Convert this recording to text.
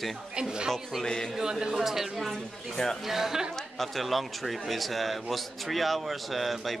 And hopefully go on the hotel room. Yeah. After a long trip, it was 3 hours by